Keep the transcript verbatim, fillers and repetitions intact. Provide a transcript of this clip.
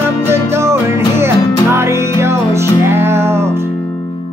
Up the door and hear Mario shout.